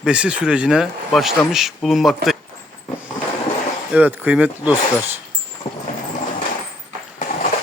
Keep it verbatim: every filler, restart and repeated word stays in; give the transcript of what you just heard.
Besi sürecine başlamış bulunmakta. Evet kıymetli dostlar.